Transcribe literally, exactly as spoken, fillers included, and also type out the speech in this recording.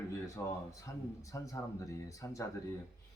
위해서 산, 산 사람들이, 산 자들이.